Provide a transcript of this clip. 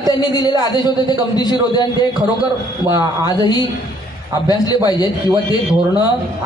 त्यांनी दिलेले आदेश होते ते गमतीशीर होते आणि ते खरोखर आजही अभ्यासले पाहिजेत किंवा ते धोरणं.